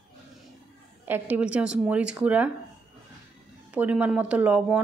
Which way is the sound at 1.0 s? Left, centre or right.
Centre.